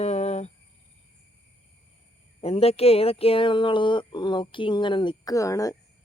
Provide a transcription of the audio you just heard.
എന്തൊക്കെ ഏതൊക്കെയാണെന്നുള്ളത് നോക്കി ഇങ്ങനെ നിൽക്കുകയാണ്.